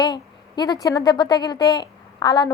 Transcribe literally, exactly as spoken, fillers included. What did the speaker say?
ఏదో చిన్న దెబ్బ తగిలితే అలా.